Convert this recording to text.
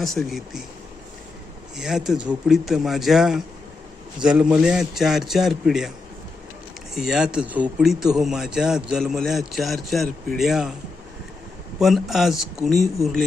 घेती. याच झोपडीत माझ्या जन्मल्या चार चार पिढ्या, याच झोपडीत हो माझ्या जन्मल्या चार चार पिढ्या, पण आज कुणी उरले.